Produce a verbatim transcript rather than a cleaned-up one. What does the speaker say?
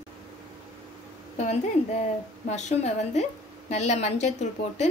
இப்போ வந்து இந்த மஷ்ரூமை வந்து நல்லா மஞ்சத்தூள் போட்டு.